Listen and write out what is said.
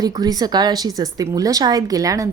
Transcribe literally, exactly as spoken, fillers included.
खुरी सकाळ अशीच असते. मुलं शाळेत गेल्यानंतर.